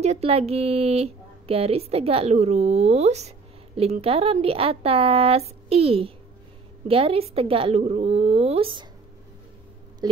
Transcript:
Lanjut lagi, garis tegak lurus, lingkaran di atas I, garis tegak lurus,